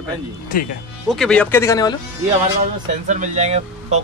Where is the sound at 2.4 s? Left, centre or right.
Right.